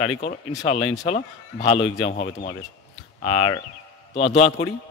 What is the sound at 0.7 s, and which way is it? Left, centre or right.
Speech, centre.